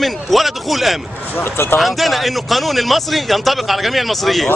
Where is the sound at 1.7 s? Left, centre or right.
Centre.